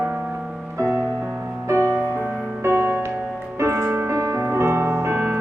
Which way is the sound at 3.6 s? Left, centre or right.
Right.